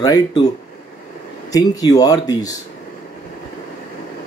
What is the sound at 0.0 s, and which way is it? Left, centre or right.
Speech, centre.